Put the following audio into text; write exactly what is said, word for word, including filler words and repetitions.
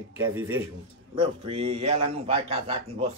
Quer viver junto. Meu filho, ela não vai casar com você.